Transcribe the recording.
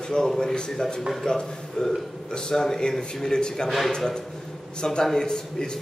Cloud, when you see that you will got a sun in a few minutes, you can wait. But sometimes it's